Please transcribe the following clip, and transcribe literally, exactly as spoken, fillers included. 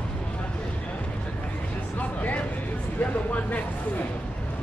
It's not that, it's the other one next to it.